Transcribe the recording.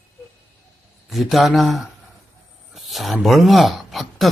ગીતાના સાંભળવા, ફક્ત.